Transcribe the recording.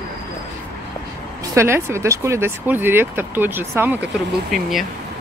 Представляете, в этой школе до сих пор директор тот же самый, который был при мне.